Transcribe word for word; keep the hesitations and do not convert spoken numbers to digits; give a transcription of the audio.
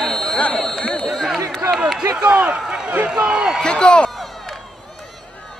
Kick cover! Kick off! Kick off! Kick off!